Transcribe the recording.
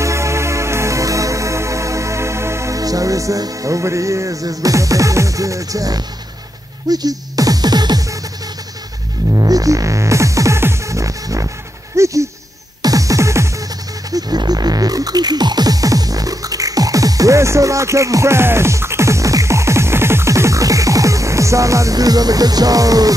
Shall we say, over the years, it's been a bit chat. Wicked. Wicked. Wicked. Wicked, wicked, wicked, wicked. We're so light and fresh. Sound like the dude on the control.